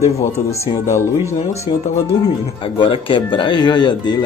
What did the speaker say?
Devota do Senhor da Luz, né? O senhor tava dormindo. Agora quebrar a joia dele.